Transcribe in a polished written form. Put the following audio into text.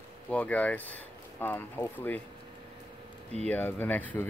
Well, guys, hopefully the next few